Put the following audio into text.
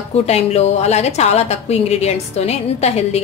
తక్కువ టైంలో అలాగే చాలా తక్కువ ఇంగ్రీడియంట్స్తోనే ఇంత హెల్దీగా.